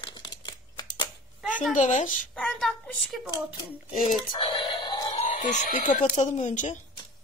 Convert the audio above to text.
Şunu da ver. Ben takmış gibi oldum. Evet. Dur bir kapatalım önce.